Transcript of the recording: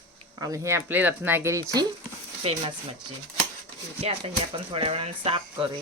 आणि ही आपली रत्नागिरीची फेमस मच्छी. ठीक आहे, आता ही आपण थोड्या वेळाने साफ करूया.